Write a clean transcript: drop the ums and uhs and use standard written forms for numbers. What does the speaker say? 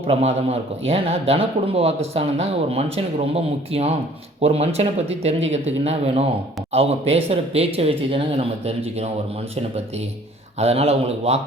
பிரமாதமாக இருக்கும். ஏன்னா தன குடும்ப வாக்குஸ்தானம் தாங்க ஒரு மனுஷனுக்கு ரொம்ப முக்கியம். ஒரு மனுஷனை பற்றி தெரிஞ்சுக்கிறதுக்கு என்ன வேணும்? அவங்க பேசுகிற பேச்சை வச்சு தானேங்க நம்ம தெரிஞ்சுக்கிறோம் ஒரு மனுஷனை பற்றி. அதனால் அவங்களுக்கு வாக்கு.